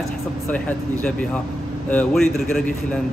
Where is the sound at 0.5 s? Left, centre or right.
Centre.